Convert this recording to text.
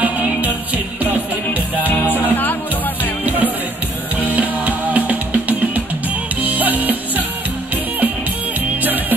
จนชินเราสิ้นเดือนดาว